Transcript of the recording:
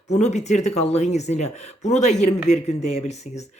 Bunu bitirdik Allah'ın izniyle. Bunu da 21 gün diyebilirsiniz.